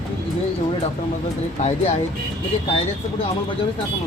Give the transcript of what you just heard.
हे एवढे डॉक्टरांबद्दल तरी कायदे आहेत, म्हणजे कायद्याचं कुठे अंमलबजावणीच नाही असं.